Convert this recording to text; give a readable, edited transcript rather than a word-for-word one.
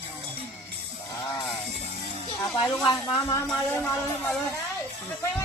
เอาไปลูกมา มา มา มาเลย มาเลย มาเลย